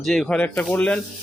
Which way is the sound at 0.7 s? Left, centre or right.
Centre.